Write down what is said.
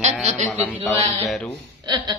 Malam tahun baru.